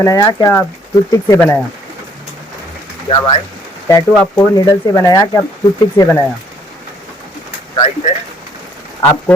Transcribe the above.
बनाया क्या टूथपिक से बनाया? क्या भाई? टैटू आपको नीडल से बनाया क्या टूथपिक से बनाया? सही से। आपको।